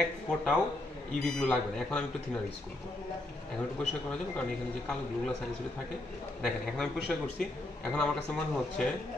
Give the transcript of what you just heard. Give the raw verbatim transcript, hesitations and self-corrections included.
এক ফোঁটাও UV glue লাগবে না। এখন আমি একটু থিনার ইউজ করবো, এখন একটু পরিষ্কার করার জন্য, কারণ এখানে যে কালো গ্লুগুলো সাইডে সাইডে থাকে। দেখেন এখন আমি পরিষ্কার করছি, এখন আমার কাছে মনে হচ্ছে।